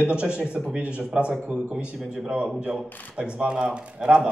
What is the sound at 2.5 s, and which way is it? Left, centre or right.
Speech, centre.